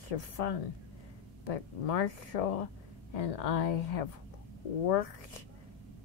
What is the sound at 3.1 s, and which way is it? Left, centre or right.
A woman's voice, left.